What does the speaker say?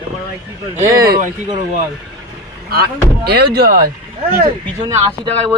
কি করবো বল? এ জয়, পিছনে 80 টাকায়।